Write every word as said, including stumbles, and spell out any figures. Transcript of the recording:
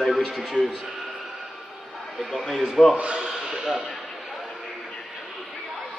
They wish to choose. They got me as well. Look at that.